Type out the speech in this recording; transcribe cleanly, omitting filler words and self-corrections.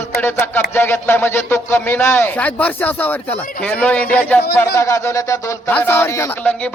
दोलतडेचा कब्जा घेतलाय म्हणजे तो कमी नाही. शायद बारशे असावर त्याला. खेलो इंडियाच्या स्पर्धा गाजवल्या त्या दोलतडेनं आणि एकलंगी.